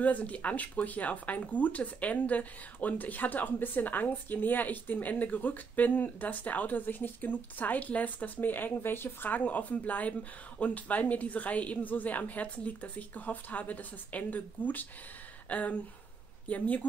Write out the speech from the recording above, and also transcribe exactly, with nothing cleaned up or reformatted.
Sind die Ansprüche auf ein gutes Ende und ich hatte auch ein bisschen Angst, je näher ich dem Ende gerückt bin, dass der Autor sich nicht genug Zeit lässt, dass mir irgendwelche Fragen offen bleiben und weil mir diese Reihe eben so sehr am Herzen liegt, dass ich gehofft habe, dass das Ende gut, ähm, ja, mir gut